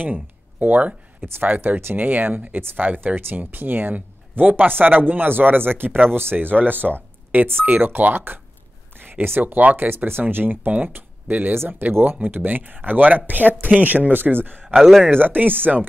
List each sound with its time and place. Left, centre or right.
0.0 s speech: right